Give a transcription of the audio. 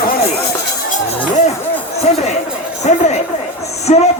சென்று சென்று. சிவப்பு.